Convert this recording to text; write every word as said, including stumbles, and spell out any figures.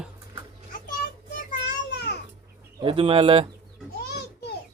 எது மேலே?